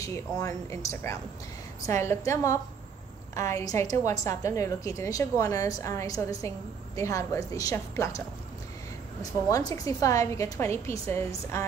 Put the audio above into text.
On Instagram. So I looked them up. I decided to WhatsApp them. They're located in Chaguanas, and I saw this thing they had was the chef platter. It was for 165, you get 20 pieces, and